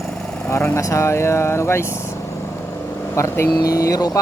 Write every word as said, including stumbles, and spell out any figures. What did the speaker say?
Parang nasa uh, ano guys, parting Europa.